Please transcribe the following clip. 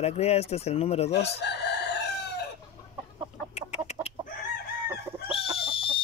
Para cría, este es el número 2.